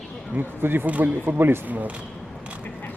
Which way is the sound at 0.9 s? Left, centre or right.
Right.